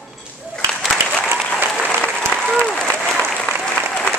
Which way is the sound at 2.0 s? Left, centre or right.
Centre.